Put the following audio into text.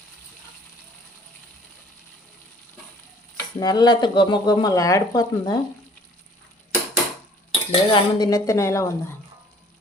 Smell అయితే గుమ్మ గుమ్మలు ఆడిపోతుందా? లేదు, అన్నం తినేస్తే ఎలా ఉందా?